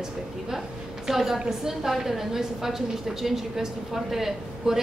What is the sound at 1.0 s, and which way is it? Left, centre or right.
A woman's voice, centre.